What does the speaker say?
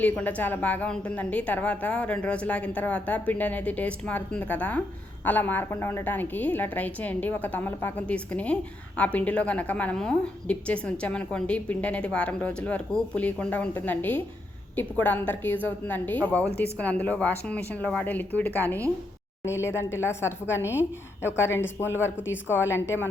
లేకుండా చాలా బాగా ఉంటుందండి. తర్వాత 2 రోజులు ఆగిన తర్వాత పిండి అనేది టేస్ట్ మారుతుంది కదా, అలా మారకుండా ఉండటానికి ఇలా ట్రై చేయండి. ఒక తమలపాకును తీసుకుని ఆ పిండిలో కనుక మనము డిప్ చేసి ఉంచామనుకోండి, పిండి అనేది వారం రోజుల వరకు పులియకుండా ఉంటుందండి. టిప్ కూడా అందరికీ యూజ్ అవుతుందండి. ఒక బౌల్ తీసుకుని అందులో వాషింగ్ మిషన్లో వాడే లిక్విడ్ కానీ లేదంటే ఇలా సర్ఫ్ కానీ ఒక 2 స్పూన్ల వరకు తీసుకోవాలంటే.